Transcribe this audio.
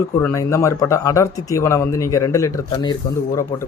குருணை இந்த மாதிரிப்பட்ட அடர்த்தி தீவனம் வந்து நீங்கள் 2 லிட்டர் தண்ணீருக்கு வந்து ஊற போட்டு.